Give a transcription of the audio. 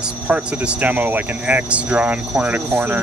Parts of this demo, like an X drawn corner to corner.